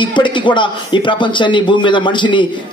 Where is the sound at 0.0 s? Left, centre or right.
Centre.